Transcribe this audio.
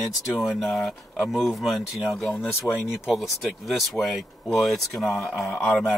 It's doing a movement, you know, going this way, and you pull the stick this way, well, it's going to automatically.